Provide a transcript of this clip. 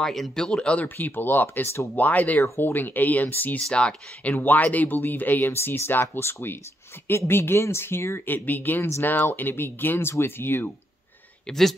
And build other people up as to why they are holding AMC stock and why they believe AMC stock will squeeze. It begins here, it begins now, and it begins with you. If this